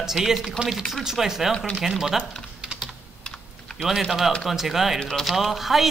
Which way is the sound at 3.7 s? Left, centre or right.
Centre.